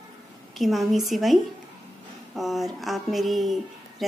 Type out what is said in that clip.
किमामी सेवई। और आप मेरी।